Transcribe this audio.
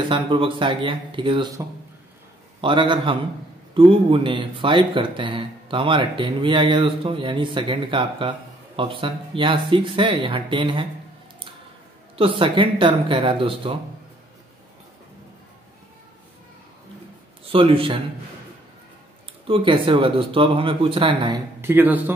आसान पूर्वक से आ गया, ठीक है दोस्तों। और अगर हम 2 गुने 5 करते हैं तो हमारा 10 भी आ गया दोस्तों, यानी सेकंड का आपका ऑप्शन यहाँ 6 है, यहाँ 10 है। तो सेकंड टर्म कह रहा है दोस्तों सॉल्यूशन, तो कैसे होगा दोस्तों, अब हमें पूछ रहा है 9, ठीक है दोस्तों।